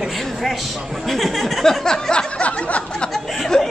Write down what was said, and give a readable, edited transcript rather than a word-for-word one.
Fresh.